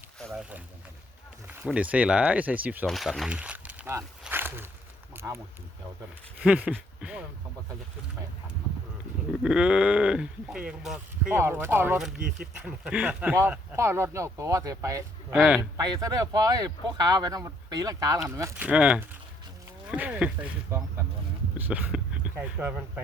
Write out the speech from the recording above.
ใส่หลายคนจังซั่น บ่ได้ใส่หลาย ใส่ 12 ตัน นั่น มาหาหม่องกินแถวตัวนี้ โอ้ย มันของบ่ใส่จัก 18 ตันเนาะ เอ้ย คือยังบอก คือยังบอกว่าพ่อรถมัน 20 ตัน พ่อรถโยกตัวว่าสิไป เออ ไปซะเด้อพ่อเอ้ย พวกขาไปนำมันตีลังกาแล้วหั่นไหม เออ โอ้ย ใส่ 12 ตันวะเนี่ย ไก่ตัวมันไป